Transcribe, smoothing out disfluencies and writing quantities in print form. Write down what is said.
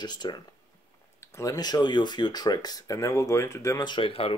Register. Let me show you a few tricks, and then we're going to demonstrate how to